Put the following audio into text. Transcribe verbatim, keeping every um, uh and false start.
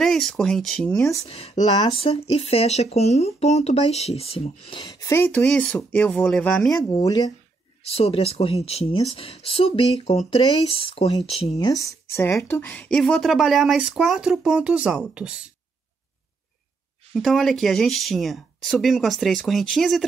Três correntinhas, laça e fecha com um ponto baixíssimo. Feito isso, eu vou levar minha agulha sobre as correntinhas, subir com três correntinhas, certo? E vou trabalhar mais quatro pontos altos. Então, olha aqui, a gente tinha, subimos com as três correntinhas e